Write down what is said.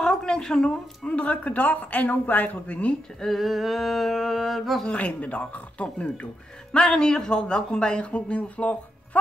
Ook niks aan doen. Een drukke dag en ook eigenlijk weer niet. Het was een vreemde dag tot nu toe. Maar in ieder geval, welkom bij een gloednieuwe vlog.